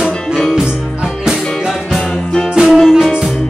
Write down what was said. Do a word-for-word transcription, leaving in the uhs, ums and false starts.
Footloose, I ain't got nothing to lose.